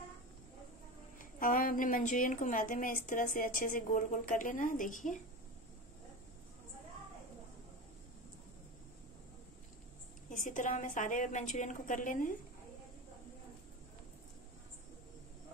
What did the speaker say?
अब हमें अपने मंचूरियन को मैदे में इस तरह से अच्छे से गोल गोल कर लेना है। देखिए इसी तरह हमें सारे मंचूरियन को कर लेना है।